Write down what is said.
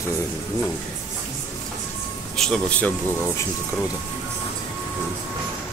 Ну, чтобы все было, в общем-то, круто.